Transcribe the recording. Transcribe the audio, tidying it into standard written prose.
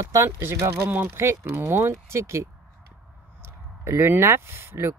Je vais vous montrer mon ticket. Le 9, le.